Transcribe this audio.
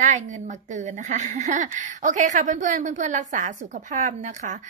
ได้เงินมาเกินนะคะ โอเคค่ะเพื่อนๆเพื่อนๆรักษาสุขภาพนะคะ